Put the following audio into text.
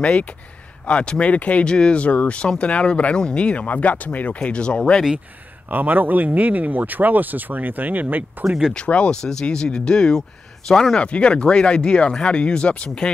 Make tomato cages or something out of it, but I don't need them. I've got tomato cages already. I don't really need any more trellises for anything, and make pretty good trellises, easy to do. So I don't know, if you got a great idea on how to use up some cane.